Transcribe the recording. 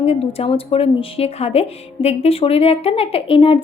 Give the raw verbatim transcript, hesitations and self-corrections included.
দু চামচ করে মিশিয়ে খাবে, দেখবে শরীরে একটা না একটা এনার্জি।